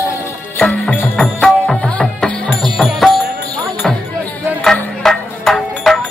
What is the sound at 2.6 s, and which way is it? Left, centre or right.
Music, centre.